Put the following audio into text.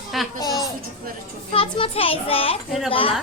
Fatma teyze. Merhabalar.